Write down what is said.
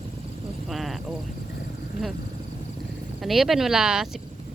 มาโอ้ อันนี้ก็เป็นเวลา